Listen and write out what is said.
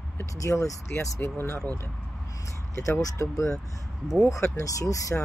Это делалось для своего народа. Для того, чтобы Бог относился